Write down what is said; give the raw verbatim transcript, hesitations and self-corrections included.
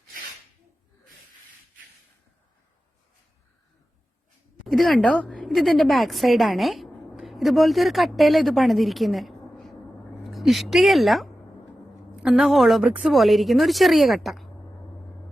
ഇത് കണ്ടോ, ഇത് ഇതിന്റെ ബാക്ക് സൈഡാണേ. ഇതുപോലത്തെ ഒരു കട്ടയില ഇത് പണിതിരിക്കുന്നത്. ഇഷ്ടികയല്ല, എന്നാ ഹോളോ ബ്രിക്സ് പോലെ ഇരിക്കുന്ന ഒരു ചെറിയ കട്ട.